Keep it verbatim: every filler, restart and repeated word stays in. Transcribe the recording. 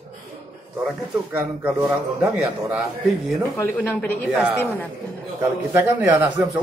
Orang itu kan kalau orang undang ya orang pergi, no? Kalau undang P D I ya. Pasti menang. Kalau kita kan ya Nasdem.